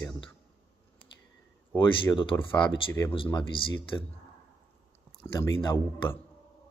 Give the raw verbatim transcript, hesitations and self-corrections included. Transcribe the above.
Hoje eu e o doutor Fábio tivemos numa visita também na U P A.